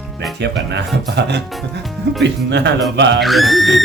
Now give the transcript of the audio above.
ไหนเทียบกับหน้าป้า ปิดหน้าแล้วป้าเลย